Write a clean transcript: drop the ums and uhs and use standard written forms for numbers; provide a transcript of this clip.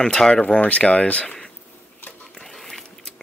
I'm tired of Roaring Skies.